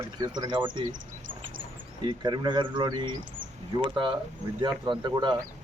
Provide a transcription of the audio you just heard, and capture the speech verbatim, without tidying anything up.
చేస్తున్నాం కాబట్టి ఈ కరీంనగర్లోని యువత, విద్యార్థులంతా కూడా.